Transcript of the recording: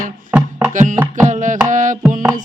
கண்ணுக்கழகா பொண்ணு.